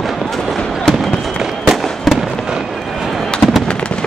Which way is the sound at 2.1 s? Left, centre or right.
Centre.